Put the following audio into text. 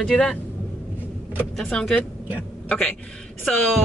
Do that? That sound good? Yeah. Okay, so.